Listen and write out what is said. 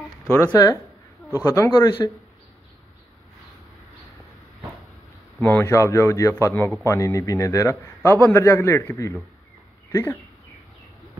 थोड़ा सा है तो ख़त्म करो इसे। मामा शाह जो जी अब फातिमा को पानी नहीं पीने दे रहा, आप अंदर जाके लेट के पी लो, ठीक है।